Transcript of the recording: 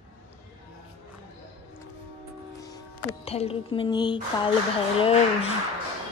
Vitthal Rukmini, Kalbhairav.